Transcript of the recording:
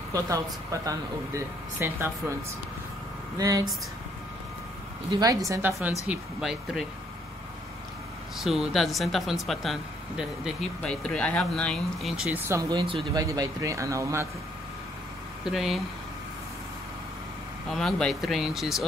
Cut out pattern of the center front. Next, divide the center front hip by 3. So that's the center front pattern, the hip by 3. I have 9 inches, so I'm going to divide it by 3 and I'll mark 3. I'll mark by 3 inches.